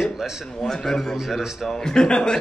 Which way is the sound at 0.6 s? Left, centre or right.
Centre.